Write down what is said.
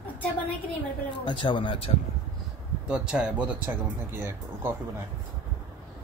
अच्छा बना कि नहीं बना पहले वो? अच्छा बना, अच्छा बना तो अच्छा है, बहुत अच्छा किया है, कॉफ़ी बनाए।